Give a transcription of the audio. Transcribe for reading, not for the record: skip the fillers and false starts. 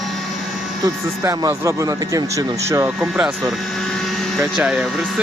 Тут система зроблена таким чином, що компресор качає в.